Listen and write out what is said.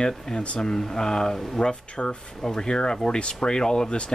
And some rough turf over here. I've already sprayed all of this